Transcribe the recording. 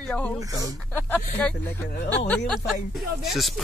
Jouw hoofd ook. Even lekker. Oh, heel fijn. Ze